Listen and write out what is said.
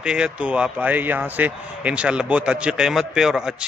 हैं तो आप आए यहाँ से, इंशाल्लाह बहुत अच्छी कीमत पे और अच्छी।